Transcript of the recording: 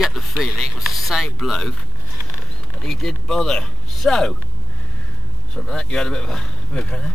Get the feeling it was the same bloke, and he didn't bother. So, something like that, you had a bit of a move around there.